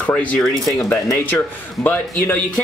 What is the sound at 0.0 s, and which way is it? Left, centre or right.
Speech, centre.